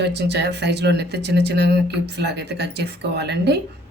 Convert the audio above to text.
వచ్చిన సైజులోనైతే చిన్న చిన్న క్యూబ్స్ లాగా అయితే కట్ చేసుకోవాలండి.